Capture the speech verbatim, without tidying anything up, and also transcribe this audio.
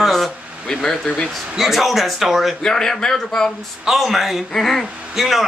We've been married three weeks. You told that story. We already have marital problems. Oh, man. Mm-hmm. You know.